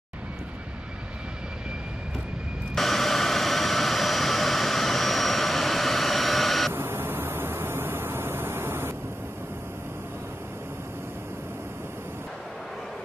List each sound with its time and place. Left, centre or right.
2.7 s jet engine: centre
6.7 s vehicle: right